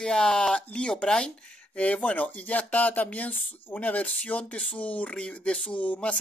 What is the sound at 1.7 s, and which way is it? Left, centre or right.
Speech, left.